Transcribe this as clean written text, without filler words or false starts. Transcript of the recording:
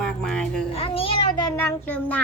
มากมายเลย อันนี้เราจะดังเติมน้